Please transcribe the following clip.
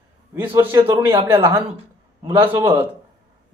20 वर्षीय तरुणी आपल्या लहान मुलासोबत.